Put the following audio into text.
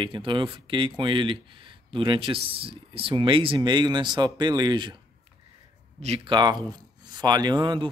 Então eu fiquei com ele durante esse um mês e meio nessa peleja de carro falhando.